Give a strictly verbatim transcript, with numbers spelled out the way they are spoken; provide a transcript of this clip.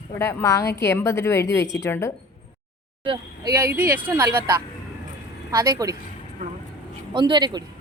ഇവിടെ മാങ്ങയ്ക്ക് എൺപത് രൂപ എഴുതി വെച്ചിട്ടുണ്ട്. ಇದು ಎಷ್ಟು? ನಲ್ವತ್ತಾ? ಅದೇ ಕೊಡಿ, ಒಂದೂವರೆ ಕೊಡಿ.